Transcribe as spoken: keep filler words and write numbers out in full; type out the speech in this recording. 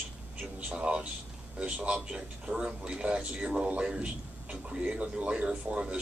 Jin's house. This object currently has zero layers. To create a new layer for this.